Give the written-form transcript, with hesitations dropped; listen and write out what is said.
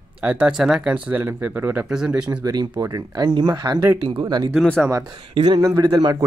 ಆಯಿತಾ? ಚೆನ್ನಾಗಿ ಕಾಣಿಸೋದಿಲ್ಲ ನಿಮ್ಮ paper. Representation is very important. And ನಿಮ್ಮ ಹ್ಯಾಂಡ್ ರೈಟಿಂಗು, ನಾನು ಇದನ್ನು ಸಹ ಇದನ್ನು ಇನ್ನೊಂದು ವಿಡಿಯೋದಲ್ಲಿ ಮಾಡ್ಕೊಡ್ತೀನಿ.